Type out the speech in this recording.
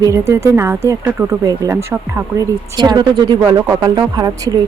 বেরোতে হতে না হতে একটা টোটো পেয়ে গেলাম। সব ঠাকুরের ইচ্ছে। কথা যদি বলো, কপালটাও খারাপ ছিল।